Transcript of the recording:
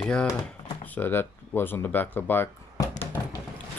Here, so that was on the back of the bike.